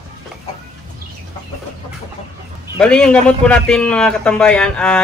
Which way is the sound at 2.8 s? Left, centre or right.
Centre.